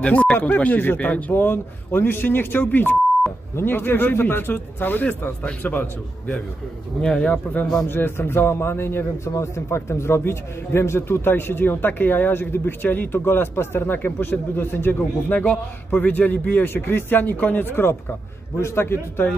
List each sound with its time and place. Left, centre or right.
0.0 s a man's voice: left
7.0 s speech: centre
7.9 s a man's voice: left